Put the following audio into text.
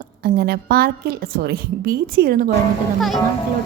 അങ്ങനെ പാർക്കിൽ, സോറി, ബീച്ചിൽ ഇരുന്ന് കുഴഞ്ഞിട്ട് നമ്മൾ പാർക്കിലോട്ട്.